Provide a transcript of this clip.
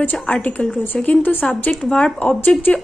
রয়েছে, আর্টিকেল রয়েছে, কিন্তু subject, verb, object যে